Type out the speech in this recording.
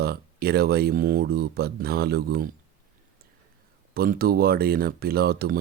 23:14. పొంతువాడైన పిలాతు.